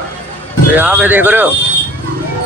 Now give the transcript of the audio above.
तो यहाँ पे देख रहे हो।